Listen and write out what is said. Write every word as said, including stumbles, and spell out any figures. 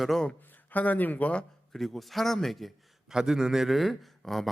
처럼 하나님과 그리고 사람에게 받은 은혜를 어,